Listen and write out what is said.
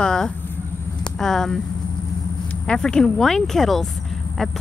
African wine kettles. I